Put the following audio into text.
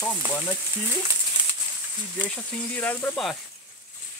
Tombando aqui e deixa assim virado para baixo.